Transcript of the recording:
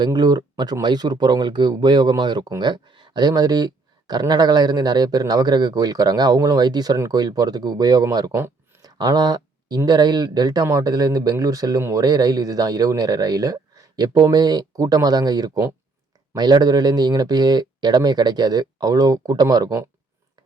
பெங்களூர் மற்றும் மைசூர் போகிறவங்களுக்கு உபயோகமாக இருக்குங்க. அதே மாதிரி கர்நாடகாவில் இருந்து நிறைய பேர் நவகிரக கோயிலுக்கு வராங்க. அவங்களும் வைத்தீஸ்வரன் கோயில் போகிறதுக்கு உபயோகமாக இருக்கும். ஆனால் இந்த ரயில் டெல்டா மாவட்டத்திலேருந்து பெங்களூர் செல்லும் ஒரே ரயில் இதுதான், இரவு நேர ரயில். எப்போவுமே கூட்டமாக தாங்க இருக்கும். மயிலாடுதுறையிலேருந்து இங்கனப்பயே இடமே கிடைக்காது, அவ்வளோ கூட்டமாக இருக்கும்.